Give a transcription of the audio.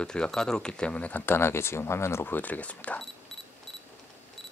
보여드리기가 까다롭기 때문에 간단하게 지금 화면으로 보여드리겠습니다.